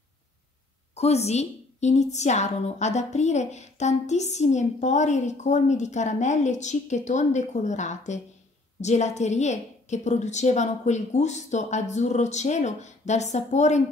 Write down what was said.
Così iniziarono ad aprire tantissimi empori ricolmi di caramelle e cicche tonde colorate, gelaterie che producevano quel gusto azzurro cielo dal sapore.